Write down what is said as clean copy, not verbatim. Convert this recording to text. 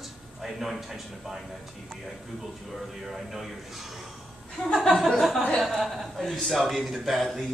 I had no intention of buying that TV. I Googled you earlier. I know your history. I knew Sal gave me the bad lead.